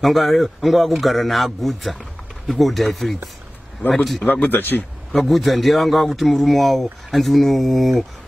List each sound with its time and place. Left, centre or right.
0.0 s a man's voice: centre
4.2 s speech: left
5.1 s a man's voice: centre